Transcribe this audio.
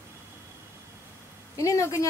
ഇനി നോക്ക്.